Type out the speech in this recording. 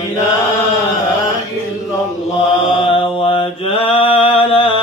إله إلا الله. وجال.